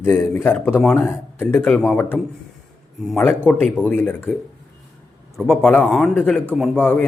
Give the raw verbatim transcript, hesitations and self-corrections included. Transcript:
இது மிக அற்புதமான திண்டுக்கல் மாவட்டம் மலைக்கோட்டை பகுதியில் இருக்குது. ரொம்ப பல ஆண்டுகளுக்கு முன்பாகவே.